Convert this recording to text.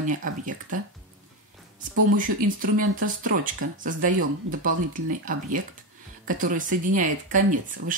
Объекта. С помощью инструмента «Строчка» создаем дополнительный объект, который соединяет конец.